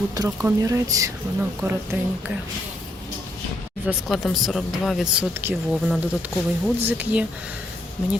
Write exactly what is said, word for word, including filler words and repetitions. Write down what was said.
Хутро комірець, воно коротеньке. За складом сорок два відсотки вовна. Додатковий гудзик є. Мені.